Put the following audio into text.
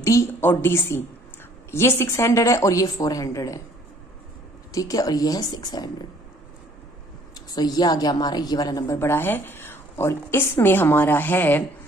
और DC, ये 600 है और ये 400 है, ठीक है, और ये है 600। सो ये आ गया हमारा, ये वाला नंबर बड़ा है और इसमें हमारा है।